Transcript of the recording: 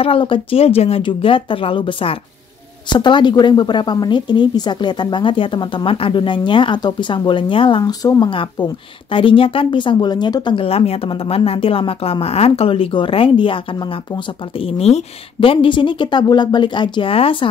Terlalu kecil, jangan juga terlalu besar. Setelah digoreng beberapa menit, ini bisa kelihatan banget ya teman-teman, adonannya atau pisang bolengnya langsung mengapung. Tadinya kan pisang bolengnya itu tenggelam ya teman-teman, nanti lama-kelamaan kalau digoreng dia akan mengapung seperti ini. Dan di sini kita bolak-balik aja.